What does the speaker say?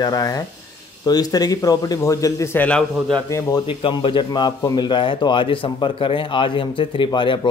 जा रहा है। तो इस तरह की प्रॉपर्टी बहुत जल्दी सेल आउट हो जाती है, बहुत ही कम बजट में आपको मिल रहा है। तो आज ही संपर्क करें, आज ही हमसे थ्री पारिया।